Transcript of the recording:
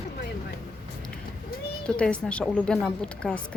Tutaj jest nasza ulubiona budka z